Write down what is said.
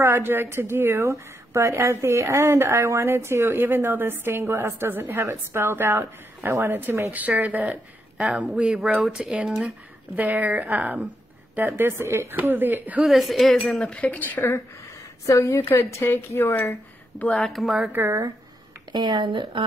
Project to do, but at the end I wanted to, even though the stained glass doesn't have it spelled out, I wanted to make sure that we wrote in there that who this is in the picture. So you could take your black marker and